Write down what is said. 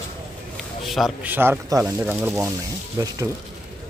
Shark తాళండి, రంగులు బాగున్నాయి, best.